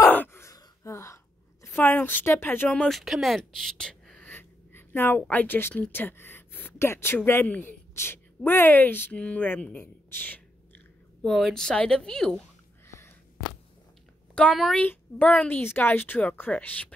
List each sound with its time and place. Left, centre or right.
0.1 s gasp: left
0.8 s a sound: left
1.7 s speech: left
2.7 s speech: centre
4.3 s a sound: left
5.3 s speech: left
7.4 s speech: centre
7.9 s a woman's voice: left
10.0 s a sound: left
11.2 s speech: centre
12.8 s a sound: left
14.5 s a woman's voice: centre
14.8 s speech: centre